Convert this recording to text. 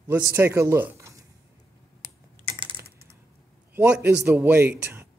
Let's take a look. What is the weight